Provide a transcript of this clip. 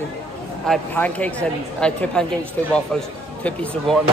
I had pancakes and I had 2 pancakes, 2 waffles, 2 pieces of watermelon.